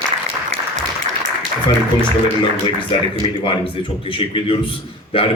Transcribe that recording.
Efendim, konuşmalarından dolayı bizler de kıymetli valimize çok teşekkür ediyoruz. Değerli